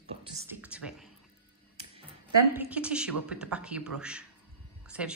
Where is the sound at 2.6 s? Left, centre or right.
Centre.